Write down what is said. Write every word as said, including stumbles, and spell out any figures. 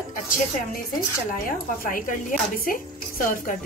अच्छे से हमने इसे चलाया और फ्राई कर लिया। अब इसे सर्व कर।